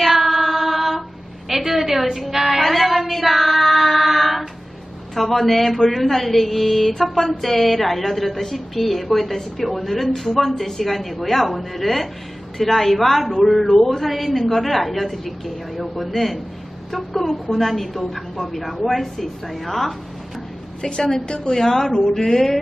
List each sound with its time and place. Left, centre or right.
0.0 s a sound: centre
1.5 s a woman's voice: centre
2.6 s female singing: centre
5.1 s a woman's voice: centre
20.8 s a woman's voice: left
21.5 s speech: centre